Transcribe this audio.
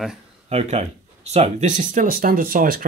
Okay, so this is still a standard size.